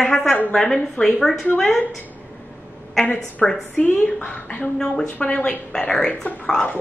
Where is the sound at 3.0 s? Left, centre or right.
Left.